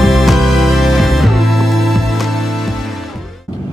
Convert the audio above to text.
(no speech)